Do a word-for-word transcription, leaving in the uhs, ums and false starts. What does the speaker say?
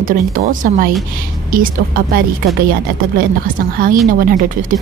Nito sa may east of Aparri, Cagayan at taglay ang lakas ng hangin na one hundred fifty.